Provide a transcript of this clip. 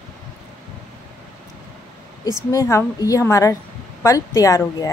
इसमें ये हमारा पल्प तैयार हो गया है।